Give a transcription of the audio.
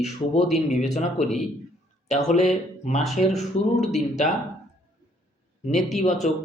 শুভ দিন বিবেচনা করি, তাহলে মাসের শুরুর দিনটা নেতিবাচক।